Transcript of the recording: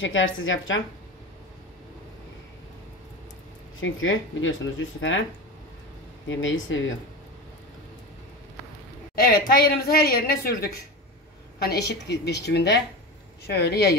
Şekersiz yapacağım. Çünkü biliyorsunuz Yusuf Eren yemeği seviyor. Evet, tahinimizi her yerine sürdük. Hani eşit biçiminde şöyle yayın.